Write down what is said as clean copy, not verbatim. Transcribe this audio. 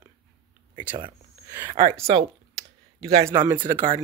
Hey, chill out. All right, so you guys know I'm into the garden.